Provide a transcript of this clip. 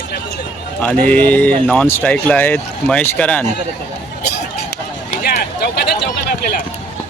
आणि नॉन स्ट्राईकला आहेत महेश करान. चौकात चौकात आपल्याला.